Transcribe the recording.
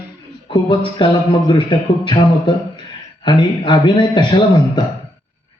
खूपच कलात्मकदृष्ट्या खूप छान होतं. आणि अभिनय कशाला म्हणतात?